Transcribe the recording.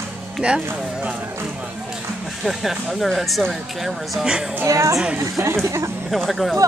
Yeah. I've never had so many cameras on me at once. Yeah. Like going.